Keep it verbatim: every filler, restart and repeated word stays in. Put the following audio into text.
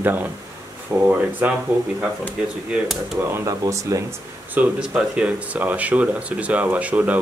Down. For example, we have from here to here as our underbust length. So this part here is our shoulder. So this is our shoulder.